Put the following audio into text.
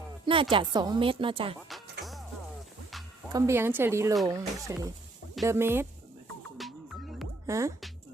น่าจะ2 เมตรเนาะจ้ะ Combien chéri long chéri 2 mètres ฮะ?